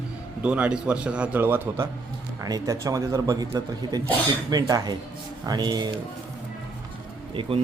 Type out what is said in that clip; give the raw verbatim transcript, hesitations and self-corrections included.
दोन अडीच वर्षाचा हा जळवात होता आणि त्याच्यामध्ये जर बघितलं तर ही त्यांची ट्रीटमेंट आहे आणि एकूण.